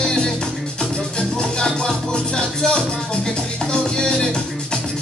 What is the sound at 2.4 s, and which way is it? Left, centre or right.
Music, left.